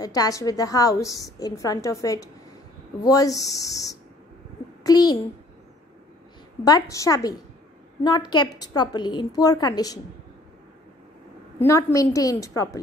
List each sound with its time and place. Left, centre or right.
0.0 s a woman's voice: centre
6.6 s a woman's voice: centre
11.6 s a woman's voice: centre